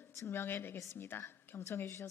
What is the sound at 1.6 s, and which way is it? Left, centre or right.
Speech, left.